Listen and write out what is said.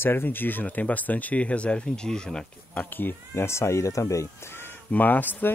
Reserva indígena, tem bastante reserva indígena aqui nessa ilha também. Mas